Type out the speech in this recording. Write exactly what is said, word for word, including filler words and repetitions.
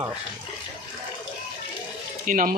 কি নাম?